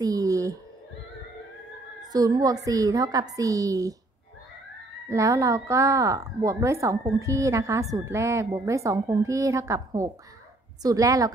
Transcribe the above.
4 0บวก4เท่ากับ4แล้วเราก็บวกด้วย2คงที่นะคะ สูตรแรกบวกด้วย2คงที่เท่ากับ6สูตรแรกเรา